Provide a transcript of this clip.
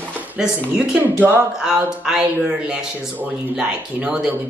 Listen, you can dog out Eylure lashes all you like. You know, they'll be